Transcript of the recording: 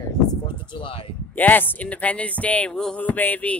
It's 4th of July. Yes, Independence Day. Woohoo, baby.